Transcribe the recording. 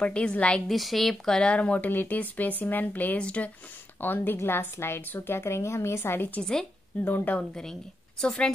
Properties like the shape, color, motility, specimen placed on the glass slide. So क्या करेंगे हम, ये सारी चीज़ें नोट डाउन करेंगे। So friends.